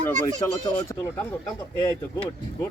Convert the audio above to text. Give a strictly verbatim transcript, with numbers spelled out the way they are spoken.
করি। চলো চলো চলো, টান দাও, টান দাও। এই তো, গুড গুড।